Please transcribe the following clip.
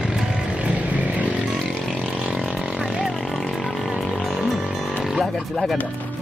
Silakan, silakan.